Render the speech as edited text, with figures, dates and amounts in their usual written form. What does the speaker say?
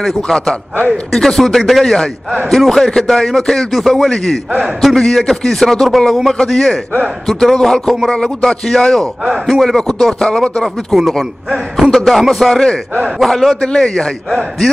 Inay ku qaataan. Inkastuu degdega yahay inuu khayrka daa'imo ka ilduufa weligii, dulmigii iyo gafkiisana durba laguma qadiyee, durdaradu halkou mara lagu daajiyaayo, nin waliba ku doortaa laba daraf midkuu noqon. Runta daahma saaree waxaa loo dan leeyahay.